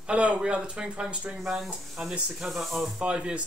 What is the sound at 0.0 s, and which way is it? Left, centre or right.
Speech, right.